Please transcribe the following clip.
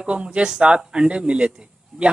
को मुझे 7 अंडे मिले थे।